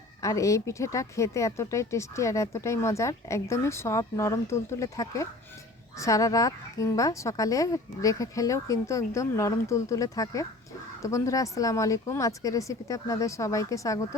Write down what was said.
আর এই পিঠেটা খেতে এতটাই টেস্টি আর এতটাই মজার, একদমই সফট নরম তুলতুলে থাকে। সারা রাত কিংবা সকালে রেখে খেলেও কিন্তু একদম নরম তুলতুলে থাকে। তো বন্ধুরা, আসসালামু আলাইকুম। আজকের রেসিপিতে আপনাদের সবাইকে স্বাগত।